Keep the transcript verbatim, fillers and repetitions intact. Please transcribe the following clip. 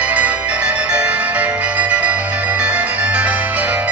(no speech)